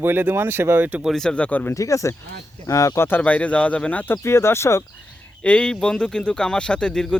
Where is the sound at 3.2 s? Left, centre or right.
Left.